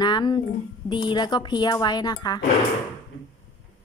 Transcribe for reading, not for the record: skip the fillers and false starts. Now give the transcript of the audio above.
น้ำดีแล้วก็เพี้ยไว้นะคะ